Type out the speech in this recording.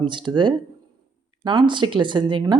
ஆரம்பிச்சிட்டுது. நான்ஸ்டிக்கில் செஞ்சிங்கன்னா.